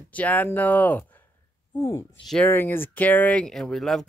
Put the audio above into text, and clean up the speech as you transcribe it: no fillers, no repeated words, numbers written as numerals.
Channel. Ooh, sharing is caring, and we love.